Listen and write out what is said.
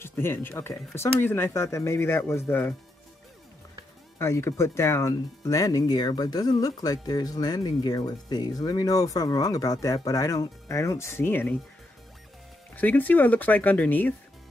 Just the hinge. Okay. For some reason, I thought that maybe that was the... you could put down landing gear, but it doesn't look like there's landing gear with these. Let me know if I'm wrong about that, but I don't see any. So you can see what it looks like underneath.